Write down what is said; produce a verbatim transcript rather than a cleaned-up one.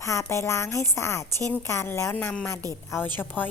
พาไปล้างให้สะอาดเช่นกันแล้วนำมาเด็ดเอาเฉพาะ